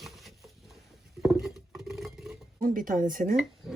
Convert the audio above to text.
Bir tanesini.